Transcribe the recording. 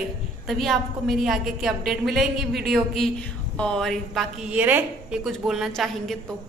तभी आपको मेरी आगे की अपडेट मिलेंगी वीडियो की। और बाकी ये रहे, ये कुछ बोलना चाहेंगे तो।